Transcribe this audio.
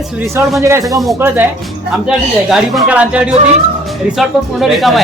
Resort म्हणजे काय, सगळं मोकळंच आहे, आमच्यासाठीच आहे. गाडी पण काल आमच्यासाठी होती, रिसॉर्ट पण पूर्ण रिकाम आहे.